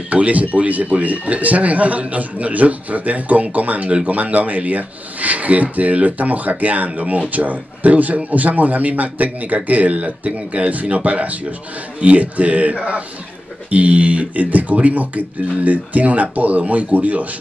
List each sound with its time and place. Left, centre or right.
0.1 s a man's voice: right